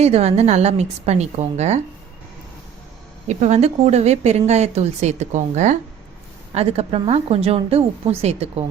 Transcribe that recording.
இதை வந்து நல்லா மிக்ஸ் பண்ணிக்கோங்க. இப்போ வந்து கூடவே பெருங்காயத்தூள் சேர்த்துக்கோங்க. அதுக்கப்புறமா கொஞ்சோண்டு உப்பும் சேர்த்துக்கோங்க.